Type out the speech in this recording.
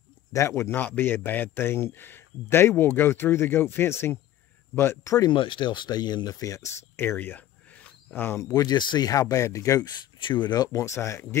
That would not be a bad thing. They will go through the goat fencing, but pretty much they'll stay in the fence area. We'll just see how bad the goats chew it up once I get